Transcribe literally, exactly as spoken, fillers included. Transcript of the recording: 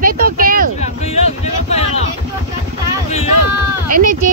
Bé tôi kêu. Em đi chị.